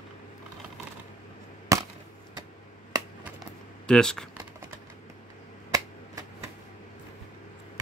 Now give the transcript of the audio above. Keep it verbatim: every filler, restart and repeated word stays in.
Disc.